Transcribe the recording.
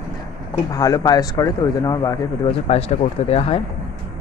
খুব ভালো পায়েস করে, তো ওই জন্য আমার বাবাকে প্রতি বছর পায়েসটা করতে দেওয়া হয়।